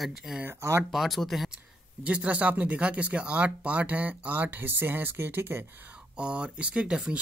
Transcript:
8 parts होते हैं। जिस तरह से आपने देखा कि इसके 8 पार्ट हैं, 8 हिस्से हैं इसके, ठीक है। और इसके एक डेफिनेशन।